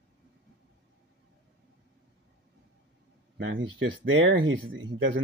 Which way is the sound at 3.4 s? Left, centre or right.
Right.